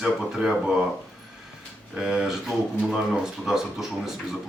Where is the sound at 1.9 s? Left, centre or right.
Centre.